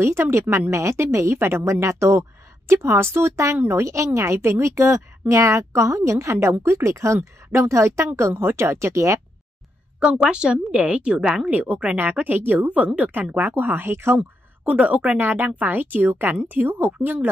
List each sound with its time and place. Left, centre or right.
0.3 s a woman's voice: right
1.7 s speech: right
2.7 s a woman's voice: right
8.4 s a woman's voice: right
9.9 s a woman's voice: centre; by 14.2 s right
14.6 s speech: right